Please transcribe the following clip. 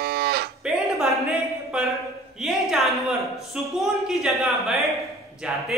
पेट भरने पर ये जानवर सुकून की जगह बैठ जाते।